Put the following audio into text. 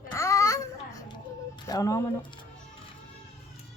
ไปเอาน้องมาลูก.